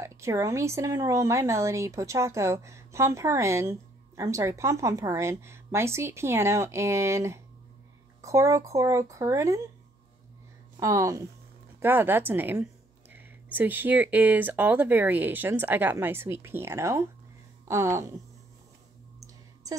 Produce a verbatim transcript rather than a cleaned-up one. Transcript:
Kuromi, Cinnamon Roll, My Melody, Pochacco, Pompompurin, I'm sorry, Pompompurin, My Sweet Piano, and Koro Koro Kuronin? Um, God, that's a name. So here is all the variations. I got My Sweet Piano. Um, it says